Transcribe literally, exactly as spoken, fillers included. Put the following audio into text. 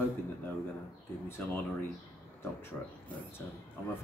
Hoping that they were gonna give me some honorary doctorate, but um, I'm afraid.